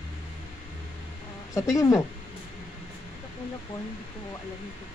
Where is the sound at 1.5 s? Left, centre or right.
Centre.